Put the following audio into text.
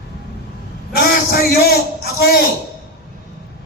Nasa iyo ako.